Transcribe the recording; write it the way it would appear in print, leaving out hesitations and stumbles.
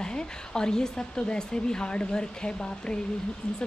है। और ये सब तो वैसे भी हार्ड वर्क है, बाप रे, इन सब।